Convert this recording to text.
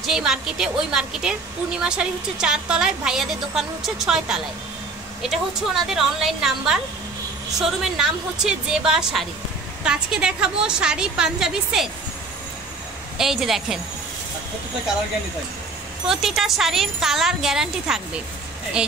যেই মার্কেটে ওই মার্কেটের পূর্ণিমা শাড়ি হচ্ছে 4 তলায়, ভাইয়াদের দোকান হচ্ছে 6 তলায়। এটা হচ্ছে ওনাদের অনলাইন নাম্বার, শোরুমের নাম হচ্ছে জেবা শাড়ি। তো আজকে দেখাবো শাড়ি পাঞ্জাবি সেট। এই যে দেখেন, প্রতিটা কালার গ্যারান্টি থাকবে, প্রতিটা শাড়ির কালার গ্যারান্টি থাকবে। এই।